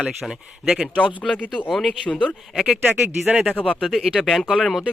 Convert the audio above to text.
কালেকশনে। দেখেন টপসগুলো কিন্তু অনেক সুন্দর, এক একটা এক এক ডিজাইনে দেখাবো আপনাদের। এটা ব্যান্ড কলারের মধ্যে।